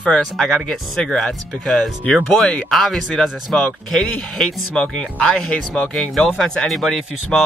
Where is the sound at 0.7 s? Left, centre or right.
Centre.